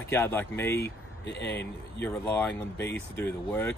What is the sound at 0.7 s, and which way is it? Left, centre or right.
Speech, left.